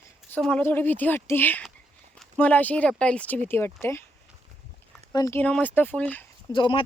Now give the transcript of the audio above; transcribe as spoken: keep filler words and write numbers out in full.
So मला थोडी भीती वाटते. मला अशी रेप्टाईल्सची भीती वाटते, पण किनो मस्त फुल जोमात.